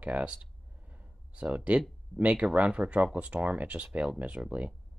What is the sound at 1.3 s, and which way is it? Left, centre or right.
Speech, right.